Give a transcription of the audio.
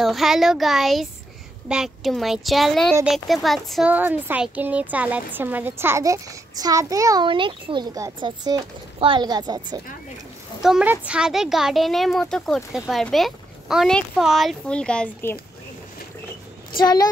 Hello guys, back to my channel. তো দেখতে পাচ্ছ আমি সাইকেল নিয়ে চালাচ্ছি আমাদের ছাদে। ছাদে অনেক ফুল গাছ আছে, ফল গাছ আছে। তোমরা ছাদে গার্ডেনের মতো করতে পারবে অনেক ফল ফুল গাছ দিয়ে। চলো।